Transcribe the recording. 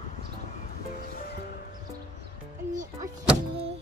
อันนี้โอเค